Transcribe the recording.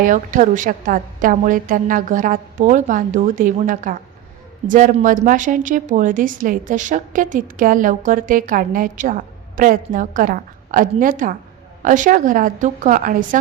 ठरू शकतात. त्यामुळे त्यांना घरात पोळ बांधू देऊ नका. जर मधमाशांचे पोळ दिसले तर शक्य तितक्या लवकर ते काढण्याचा प्रयत्न करा, अन्यथा अशा घरात दुःख आणि.